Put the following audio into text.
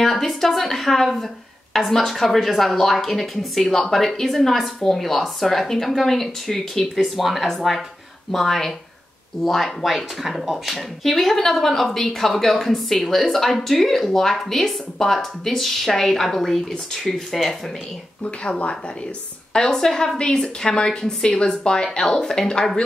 Now, this doesn't have as much coverage as I like in a concealer, but it is a nice formula. So I think I'm going to keep this one as like my lightweight kind of option. Here we have another one of the CoverGirl concealers. I do like this, but this shade I believe is too fair for me. Look how light that is. I also have these camo concealers by e.l.f. and I really